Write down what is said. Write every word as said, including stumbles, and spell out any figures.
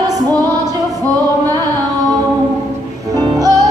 Just want you for my own.